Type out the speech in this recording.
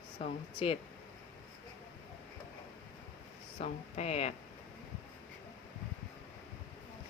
27 28